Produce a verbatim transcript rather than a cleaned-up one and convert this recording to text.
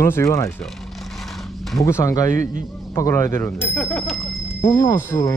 の人言わないですよ。僕さんかいパクられてるんで。こんなんするん。